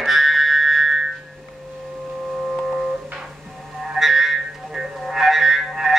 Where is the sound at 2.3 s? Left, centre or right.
Centre.